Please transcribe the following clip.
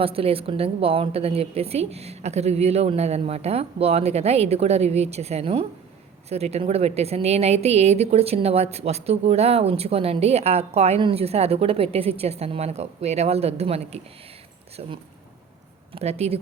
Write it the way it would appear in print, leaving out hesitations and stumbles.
వస్తువులు వేసుకుంటానికి బాగుంటుందని చెప్పేసి అక్కడ రివ్యూలో ఉన్నదనమాట. బాగుంది కదా, ఇది కూడా రివ్యూ ఇచ్చేసాను. సో రిటర్న్ కూడా పెట్టేసాను. నేనైతే ఏది కూడా చిన్న వస్తువు కూడా ఉంచుకోనండి. ఆ కాయిన్ ఉంది చూసారు, అది కూడా పెట్టేసి ఇచ్చేస్తాను. మనకు వేరే వాళ్ళది వద్దు మనకి. సో ప్రతిదీ.